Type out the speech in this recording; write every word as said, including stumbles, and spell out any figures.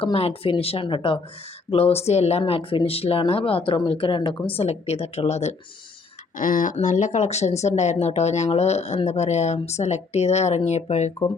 മാറ്റ് ഫിനിഷാണ് കേട്ടോ. ഗ്ലോസി എല്ലാം മാറ്റ് ഫിനിഷിലാണ് ബാത്റൂമിലേക്ക് രണ്ടൊക്കെ സെലക്ട് ചെയ്തിട്ടുള്ളത്. നല്ല കളക്ഷൻസ് ഉണ്ടായിരുന്നു കേട്ടോ. ഞങ്ങൾ എന്താ പറയുക, സെലക്ട് ചെയ്ത് ഇറങ്ങിയപ്പോഴേക്കും.